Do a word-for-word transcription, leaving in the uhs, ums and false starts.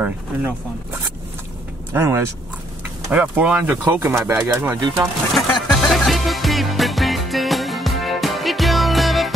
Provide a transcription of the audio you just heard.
You're no fun. Anyways, I got four lines of coke in my bag. You guys wanna do something? People keep repeating that you'll never.